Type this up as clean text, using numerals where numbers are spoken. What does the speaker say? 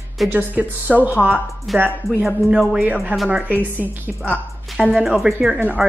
It just gets so hot that we have no way of having our AC keep up. And then over here in our